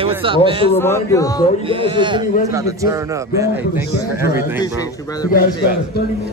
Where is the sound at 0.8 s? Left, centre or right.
Centre.